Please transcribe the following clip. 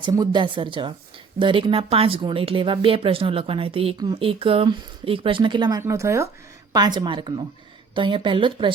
છે મુદ્દાસર જવાબ. દરેકના 5 ગુણ, એટલે એવા બે પ્રશ્નો લખવાના હોય તો એક પ્રશ્ન કેટલા માર્કનો થયો? 5 માર્કનો. તો અહીંયા પહેલો જ પ્રશ્ન.